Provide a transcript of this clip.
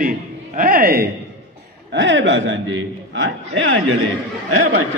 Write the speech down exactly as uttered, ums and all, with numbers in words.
ए ए बासंती, ए अंजलि, ए बच्चा।